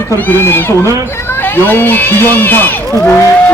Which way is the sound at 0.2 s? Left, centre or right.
Left.